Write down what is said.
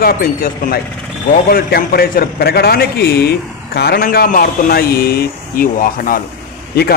పెంచేస్తున్నాయి. Global temperature పెరగడానికి కారణంగా మారుతున్నాయి ఈ వాహనాలు. ఇక.